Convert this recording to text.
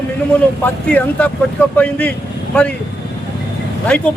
మినుములు, పత్తి అంతా కొట్టుకుపోయింది. మరి రైతు.